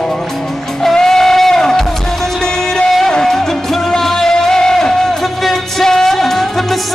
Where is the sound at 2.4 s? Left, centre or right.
Centre.